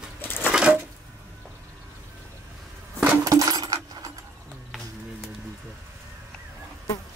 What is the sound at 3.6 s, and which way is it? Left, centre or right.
Keys jangling, right.